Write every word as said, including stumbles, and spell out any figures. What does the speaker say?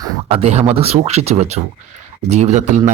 അദ്ദേഹം അത് സൂക്ഷിച്ചു വെച്ചു. ജീവിതത്തിൽ.